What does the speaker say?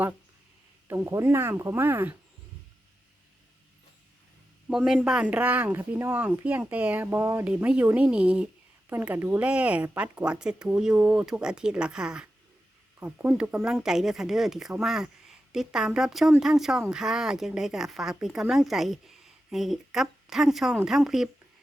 ก ต้องขนน้ำเข้ามา บ่แม่นบ้านร้างค่ะพี่น้อง เพียงแต่บ่ได้มาอยู่ในนี้เพิ่นก็ดูแลปัดกวาดเช็ดถูอยู่ทุกอาทิตย์ล่ะค่ะ ขอบคุณทุกกำลังใจเด้อค่ะเด้อที่เข้ามา ติดตามรับชมทางช่องค่ะจังใดก็ฝากเป็นกำลังใจ ให้กับทางช่องทางคลิป